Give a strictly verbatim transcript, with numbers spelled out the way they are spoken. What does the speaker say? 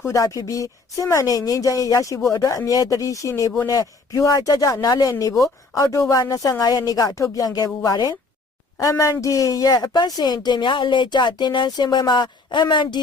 ခုသာဖြစ်ပြီး စစ်မှန်တဲ့ငြိမ်းချမ်းရေးရရှိဖို့အတွက် အမြဲသတိရှိနေဖို့နဲ့ ဗျူဟာကျကျနားလည်နေဖို့ အောက်တိုဘာနှစ်ဆယ့်ငါးရက်နေ့က ထုတ်ပြန်ခဲ့ဖူးပါတယ်။ M N D ရဲ့အပတ်စဉ်တင်များအလဲကျတင်နန်းစင်ပွဲမှာ M N D